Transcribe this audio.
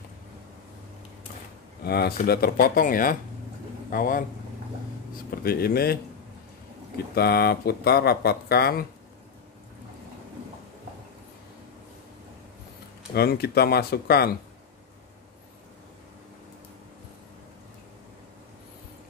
Nah, sudah terpotong ya kawan. Seperti ini. Kita putar, rapatkan, dan kita masukkan.